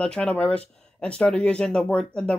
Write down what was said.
China virus and started using the